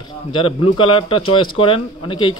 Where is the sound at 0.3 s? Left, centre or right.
Left.